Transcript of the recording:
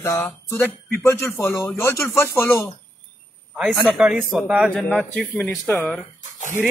So that people should follow. You all should first follow. आयज सकाळी स्वता जेन्ना चीफ मिनिस्टर.